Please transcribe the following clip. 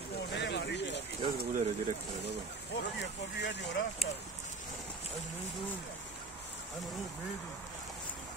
Još ga udario direktno, dobro. Boki je pobijedio, rastav. Ajmo, Medu. Ajmo, Rub, Medu.